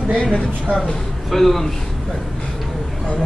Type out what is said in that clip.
Beğenmedim, çıkardım. Faydalanmış. Evet.